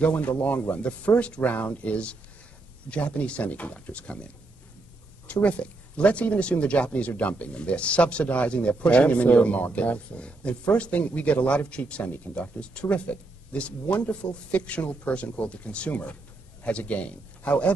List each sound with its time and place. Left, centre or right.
0.0 s speech: left
5.3 s speech: left